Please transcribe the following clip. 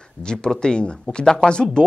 de proteína, o que dá quase o dobro.